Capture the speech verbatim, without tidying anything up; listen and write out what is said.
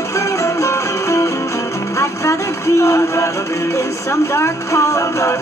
I'd rather be, I'd rather be in some dark hall.